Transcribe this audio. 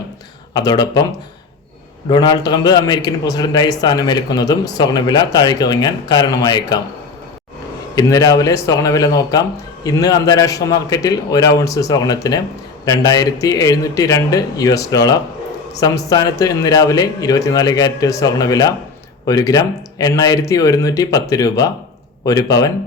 അതോടൊപ്പം Donald Trump American പ്രസിഡന്റായി സ്ഥാനമേൽക്കുന്നതും സ്വർണ്ണവില താഴേക്കിറങ്ങാൻ കാരണമായേക്കാം. ഇന്ന് രാവിലെ സ്വർണ്ണവില നോക്കാം. ഇന്ന് അന്താരാഷ്ട്ര മാർക്കറ്റിൽ ഒരു ഔൺസ് സ്വർണത്തിന് 2702 US dollar. സംസ്ഥാനത്ത് ഇന്ന് രാവിലെ 24 ക്യാരറ്റ് സ്വർണ്ണവില ഒരു ഗ്രാം 8110 രൂപ, ഒരു പവൻ.